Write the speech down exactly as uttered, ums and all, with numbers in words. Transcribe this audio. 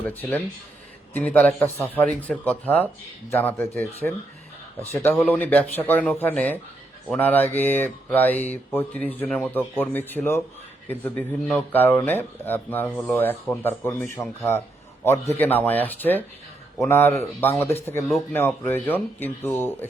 করেছিলেন। তিনি তার একটা সাফারিংসের কথা জানাতে চেয়েছেন। সেটা হলো, উনি ব্যবসা করেন ওখানে, ওনার আগে প্রায় পঁয়ত্রিশ জনের মতো কর্মী ছিল, কিন্তু বিভিন্ন কারণে আপনার হলো এখন তার কর্মী সংখ্যা অর্ধেকে নামায় আসছে। ওনার বাংলাদেশ থেকে লোক নেওয়া প্রয়োজন, কিন্তু।